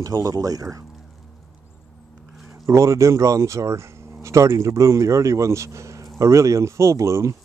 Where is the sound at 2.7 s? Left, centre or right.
Right.